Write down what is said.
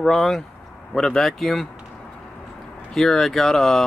Wrong with a vacuum. Here I got a